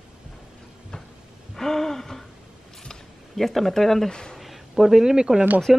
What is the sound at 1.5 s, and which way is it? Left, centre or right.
Gasp, centre.